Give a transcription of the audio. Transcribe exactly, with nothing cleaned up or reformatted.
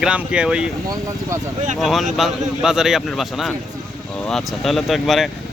গ্রাম কি ওই মোহনগঞ্জ বাজার। মোহন বাজারেই আপনার বাসা না? ও আচ্ছা, তাহলে তো একবারে।